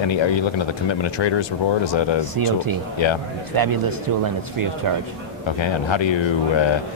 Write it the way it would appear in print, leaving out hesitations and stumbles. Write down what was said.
Are you looking at the Commitment of Traders report? Is that a COT? Tool? Yeah. It's a fabulous tool and it's free of charge. Okay, and how do you